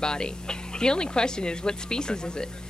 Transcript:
Body. The only question is, what species is it?